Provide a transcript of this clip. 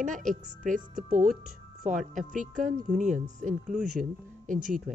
China expressed support for African Union's inclusion in G20.